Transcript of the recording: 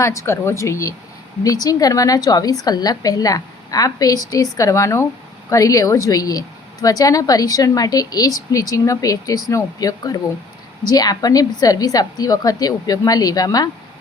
જ કરવો જોઈએ. બ્લીચિંગ કરવાના 24 કલાક પહેલાં આ પેચ ટેસ્ટ કરી લેવો જોઈએ. ત્વચાના પરીક્ષણ માટે એ જ બ્લીચિંગનો પેચ ટેસ્ટનો ઉપયોગ કરવો, જે આપણને સર્વિસ આપતી વખતે ઉપયોગમાં લેવામાં.